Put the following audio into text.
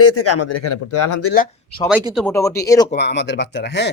থেকে আমাদের এখানে পড়তে। আলহামদুলিল্লাহ সবাই কিন্তু মোটামুটি এরকম আমাদের বাচ্চারা, হ্যাঁ।